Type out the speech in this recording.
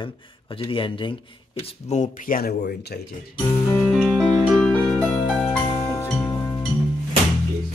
I do the ending, it's more piano orientated. Cheers.